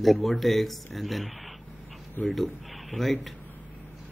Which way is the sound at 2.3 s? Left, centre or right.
Centre.